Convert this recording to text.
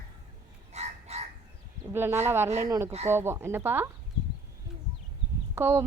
இவ்வளோ நாளாக வரலைன்னு உனக்கு கோபம். என்னப்பா கோபம்?